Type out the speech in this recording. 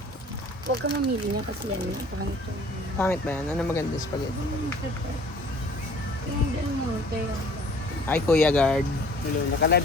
Huwag ka mamili niya kasi yan. Pangit yun. Pangit ba yan? Ano maganda spaghetti? Yung Del Monte. Ay, Kuya Guard. Hello, nakalive.